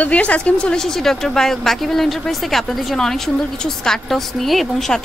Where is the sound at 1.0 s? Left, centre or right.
Centre.